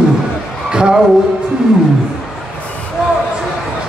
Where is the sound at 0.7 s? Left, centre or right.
Centre.